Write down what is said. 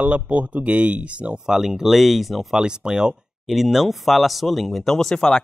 Português, não fala inglês, não fala espanhol, ele não fala a sua língua. Então você falar